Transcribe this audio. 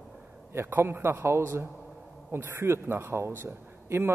Er kommt nach Hause und führt nach Hause. Immer.